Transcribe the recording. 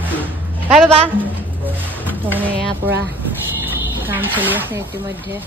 By বাবা। তো মানে এয়া পূৰা কাম চলি আছে ইতিমধ্যে।